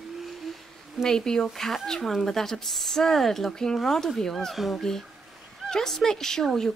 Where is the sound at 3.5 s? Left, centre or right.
Centre.